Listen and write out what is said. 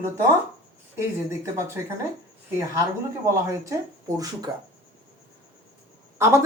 মূলত এই যে দেখতে পাচ্ছ এখানে এই হাড়গুলোকে বলা হয়েছে পরশুকা। আমাদের।